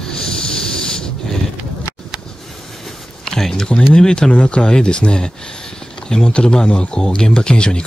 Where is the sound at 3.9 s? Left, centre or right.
Centre.